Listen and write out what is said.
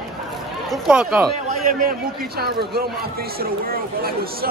The fuck up. Man, why your man Mookie trying to reveal my face to the world, bro? Like, what's up?